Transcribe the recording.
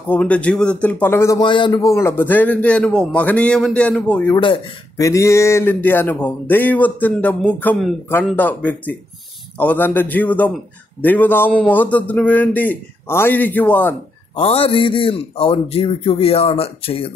യാക്കോബിന്റെ ജീവിതത്തിൽ പലവിധമായ അനുഭവങ്ങൾ, ബഥേലിന്റെ അനുഭവം, മഹനയീമിന്റെ അനുഭവം, ഇവിടെ പെനിയേലിന്റെ അനുഭവം. ദൈവത്തിന്റെ മുഖം കണ്ട വ്യക്തി, അവ തന്റെ ജീവിതം ദൈവനാമ മഹത്വത്തിനു വേണ്ടി ആയിരിക്കുവാൻ ആ രീതിയിൽ അവൻ ജീവിക്കുകയാണ് ചെയ്യുന്നത്.